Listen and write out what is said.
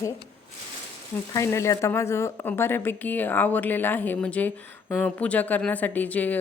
Finally आता माझं बऱ्यापैकी आवरलेलं आहे. म्हणजे पूजा करण्यासाठी जे.